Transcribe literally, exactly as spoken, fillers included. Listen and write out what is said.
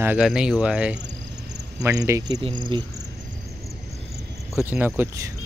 नागा नहीं हुआ है। मंडे के दिन भी कुछ ना कुछ।